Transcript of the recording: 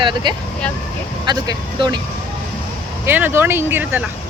ಅದಕ್ಕೆ ದೋಣಿ ಏನೋ ದೋಣಿ ಹಿಂಗಿರುತ್ತಲ್ಲ.